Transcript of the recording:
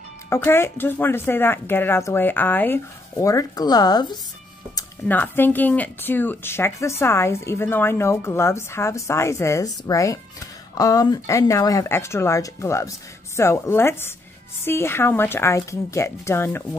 Okay, just wanted to say that, get it out the way. I ordered gloves, not thinking to check the size, even though I know gloves have sizes, right? And now I have extra large gloves. So let's see how much I can get done.